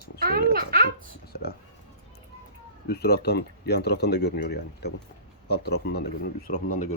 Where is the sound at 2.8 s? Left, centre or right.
Left.